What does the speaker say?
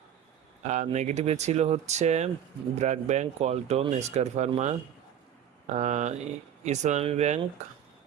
আর নেগেটিভে ছিল হচ্ছে BRAC bank, Walton, Square Pharma, Islami bank.